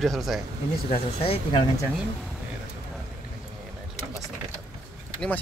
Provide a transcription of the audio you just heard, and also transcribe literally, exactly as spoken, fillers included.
Sudah selesai. Ini sudah selesai, tinggal ngencangin. Ini kita coba dikencengin, nah, dilepas nih. Ini masih.